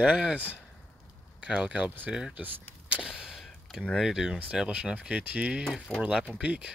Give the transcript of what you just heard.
Guys, Kyle Kalbus here, just getting ready to establish an FKT for Lapham Peak.